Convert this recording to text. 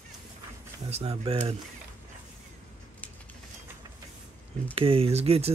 That's not bad. Okay, let's get to